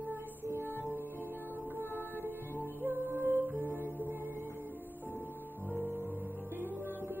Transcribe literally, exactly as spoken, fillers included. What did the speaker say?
Mercy on me, O God, in your goodness. In your